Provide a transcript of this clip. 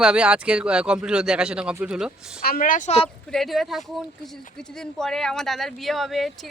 ভাবে আজকের কমপ্লিট হলো, দেখাশোনা কমপ্লিট হলো। আমরা সব রেডি হয়ে থাকুন, কিছুদিন পরে আমার দাদার বিয়ে হবে, ঠিক।